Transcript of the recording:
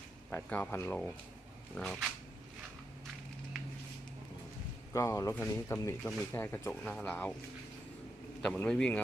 8-9 พันโล นะครับ ก็รถคันนี้ตำหนิก็มีแค่กระจกหน้าร้าว แต่มันไม่วิ่งนะ